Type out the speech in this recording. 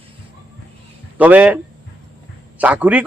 Tobe chakuri.